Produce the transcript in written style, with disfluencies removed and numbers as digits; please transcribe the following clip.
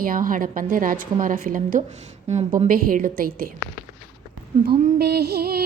ಯಾವ ಹಾಡಪ್ಪ ಅಂದರೆ ರಾಜ್ಕುಮಾರ ಫಿಲಮ್ದು ಬೊಂಬೆ ಹೇಳುತ್ತೈತೆ. ಬೊಂಬೆ.